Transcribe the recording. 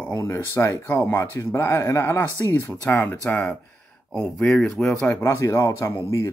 On their site caught my attention. But I see this from time to time on various websites, but I see it all the time on Media.